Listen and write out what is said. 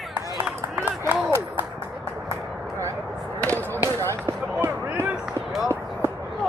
Go! All right. Here goes, guys.